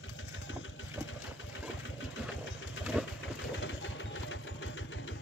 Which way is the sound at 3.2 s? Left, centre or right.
Left.